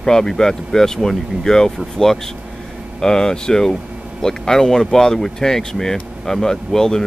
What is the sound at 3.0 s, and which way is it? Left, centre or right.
Speech, centre.